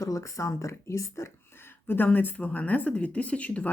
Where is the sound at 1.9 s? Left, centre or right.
Left.